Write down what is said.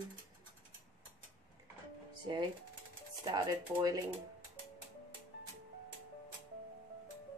So it started boiling.